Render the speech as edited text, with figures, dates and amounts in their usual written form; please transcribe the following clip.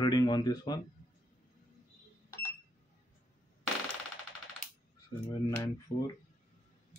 Reading on this one, 794.